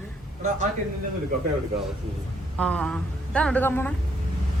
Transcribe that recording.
ആ, ഇതാണ് എടുക്കാൻ പോണേ.